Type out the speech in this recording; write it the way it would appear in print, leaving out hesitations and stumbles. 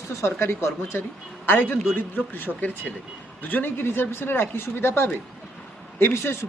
সরকারি কর্মচারী আর একজন দরিদ্র কৃষকের ছেলে, দুজনেই কি রিজার্ভেশনের একই সুবিধা পাবে? এ বিষয়ে।